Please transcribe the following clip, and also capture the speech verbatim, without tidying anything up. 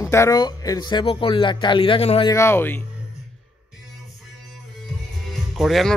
Presentaros el cebo con la calidad que nos ha llegado hoy. Coreano.